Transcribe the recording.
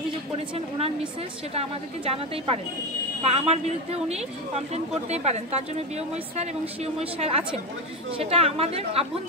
অভিযোগ করেছেন ওনার মিসেস সেটা আমাদেরকে জানাতেই পারেন বা আমার বিরুদ্ধে উনি কমপ্লেন করতেই পারেন, তার জন্য বিওময় স্যার এবং সিওময় স্যার আছেন, সেটা আমাদের আভ্যন্তরীণ।